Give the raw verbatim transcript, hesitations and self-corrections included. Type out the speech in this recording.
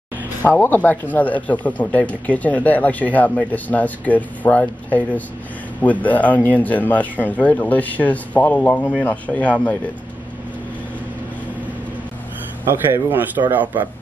Hi, welcome back to another episode of Cooking with Dave in the Kitchen. Today I'd like to show you how I made this nice, good fried potatoes with the onions and mushrooms. Very delicious. Follow along with me and I'll show you how I made it. Okay, we're gonna start off by